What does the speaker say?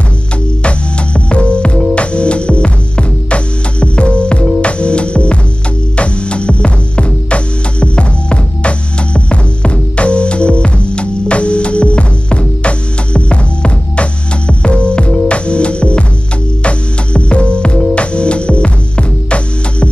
(no speech)